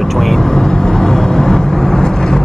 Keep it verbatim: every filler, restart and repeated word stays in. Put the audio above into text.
Between.